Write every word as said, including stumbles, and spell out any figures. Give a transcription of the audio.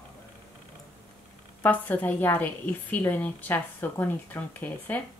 Posso tagliare il filo in eccesso con il tronchese.